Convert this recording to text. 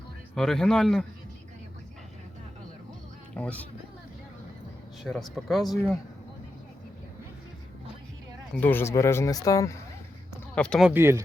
Оригінальне. Ось. Ще раз показую. Дуже збережений стан. Автомобіль.